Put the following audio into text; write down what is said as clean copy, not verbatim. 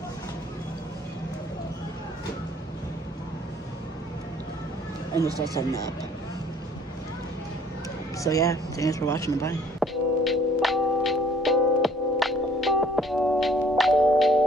And just start setting up. So yeah, thanks for watching and bye.